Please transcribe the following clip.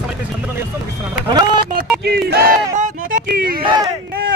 సందర్భంగా ముగిస్తున్నాను. భారత్ మాతా కీ జై! మాతా కీ.